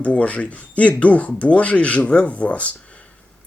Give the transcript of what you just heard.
Божий, і Дух Божий живе в вас.